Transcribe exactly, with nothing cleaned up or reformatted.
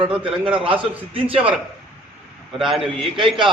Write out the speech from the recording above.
తెలంగాణ రాష్ట్రం సిద్ధించే వరకు మరి ఆయన ఏకైక.